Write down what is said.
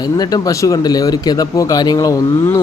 എന്നിട്ടും പശു കണ്ടില്ലേ, ഒരു കിതപ്പോ കാര്യങ്ങളോ ഒന്നും.